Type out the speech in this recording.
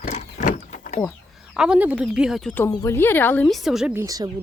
О, а вони будуть бігати у тому вольєрі, але місця вже більше буде.